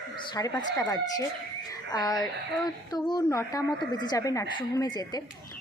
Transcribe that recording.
5:30 বাজছে, আর তবু 9টা মতো বেজে যাবে নার্সিংহোমে যেতে।